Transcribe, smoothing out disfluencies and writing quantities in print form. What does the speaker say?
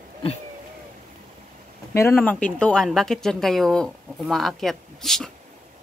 Meron namang pintuan. Bakit dyan kayo umaakyat? Shh!